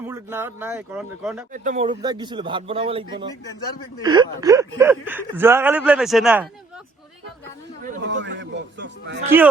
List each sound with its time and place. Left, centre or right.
0.0 s speech: centre
1.5 s speech: right; by 6.5 s centre
7.9 s a man's voice: right